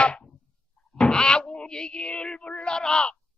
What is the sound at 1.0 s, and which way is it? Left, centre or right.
Wail, centre.